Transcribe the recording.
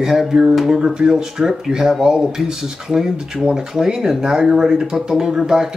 You have your Luger field stripped, you have all the pieces cleaned that you want to clean, and now you're ready to put the Luger back